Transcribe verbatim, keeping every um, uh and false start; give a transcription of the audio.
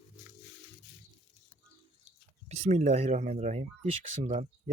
Bismillahirrahmanirrahim. İç kısımdan.